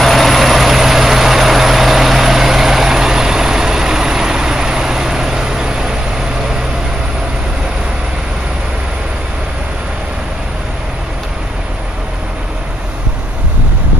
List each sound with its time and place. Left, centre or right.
0.0 s vehicle: centre